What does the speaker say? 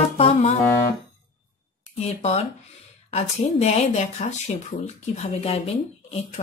পা মা। এরপর আছে দেয় দেখা সে ফুল, কিভাবে গাইবেন একটু।